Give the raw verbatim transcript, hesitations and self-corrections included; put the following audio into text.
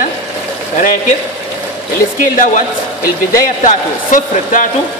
راكب. ال scale دوت البداية بتاعته، الصفر بتاعته.